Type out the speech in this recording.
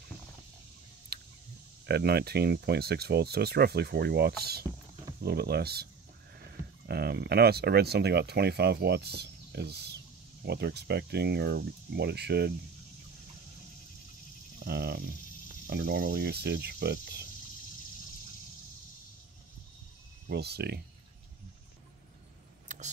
At 19.6 volts, so it's roughly 40 watts, a little bit less. I know I read something about 25 watts is what they're expecting or what it should under normal usage, but we'll see.